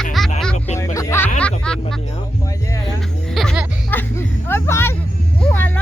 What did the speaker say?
ร้านก็เป็นบัดนี้ร้านก็เป็นบัดนี้เอา พลอยแย่แล้ว โอ้ยพลอยหัว